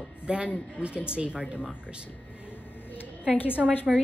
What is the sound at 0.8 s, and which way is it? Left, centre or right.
Speech, left.